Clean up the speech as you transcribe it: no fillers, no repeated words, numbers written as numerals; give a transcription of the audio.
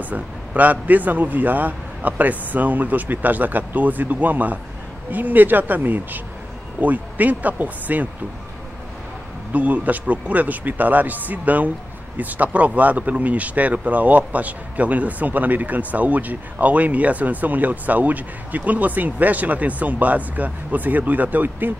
Para desanuviar a pressão nos hospitais da 14 e do Guamá. Imediatamente, 80% das procuras hospitalares se dão, isso está provado pelo Ministério, pela OPAS, que é a Organização Pan-Americana de Saúde, a OMS, a Organização Mundial de Saúde, que quando você investe na atenção básica, você reduz até 80%